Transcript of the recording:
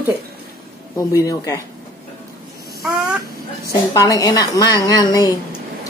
Dek. Ngombene oke. Sing paling enak mangan nih.